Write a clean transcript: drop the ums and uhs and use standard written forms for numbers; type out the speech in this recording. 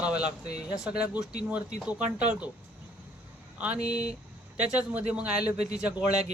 करावं लागते, ह्या सगळ्या गोष्टींवरती तो कंटाळतो आणि त्याच्याचमध्ये मग ॲलोपॅथीच्या गोळ्या.